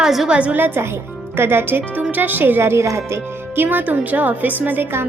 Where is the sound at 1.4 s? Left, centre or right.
Right.